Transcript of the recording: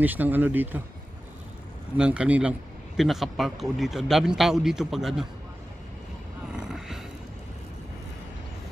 Ng ano dito, ng kanilang pinaka-park o dito. Daming tao dito pag ano.